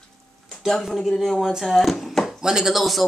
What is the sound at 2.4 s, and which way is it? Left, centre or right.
Speech, centre.